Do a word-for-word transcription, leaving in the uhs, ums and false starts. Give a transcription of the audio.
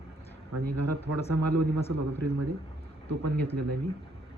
आणि घरात थोडासा मालवणी मसाला होता फ्रीजमध्ये, तो पण घेतलेला आहे मी.